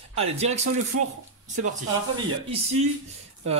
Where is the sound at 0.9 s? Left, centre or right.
Right.